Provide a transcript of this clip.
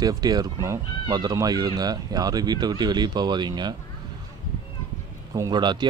சேஃப்டியாக இருக்கணும், பத்திரமா இருங்க. யாரும் வீட்டை விட்டு வெளியே போகாதீங்க. உங்களோட.